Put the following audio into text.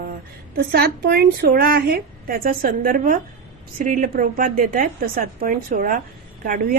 तर 7.16 आहे, त्याचा संदर्भ श्रील प्रभुपाद देत आहेत, तर 7.16 काढूया.